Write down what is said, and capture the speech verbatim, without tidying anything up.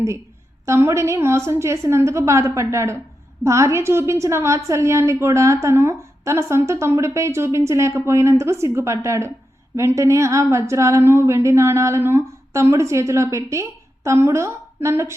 తమ్ముడిని మోసం చేసినందుకు బాధపడ్డాడు. భార్య చూపించిన వాత్సల్యాన్ని కూడా తను తన సొంత తమ్ముడిపై చూపించలేకపోయినందుకు సిగ్గుపడ్డాడు. వెంటనే ఆ వజ్రాలను, వెండి నాణాలను తమ్ముడి చేతిలో పెట్టి, తమ్ముడు, నన్ను.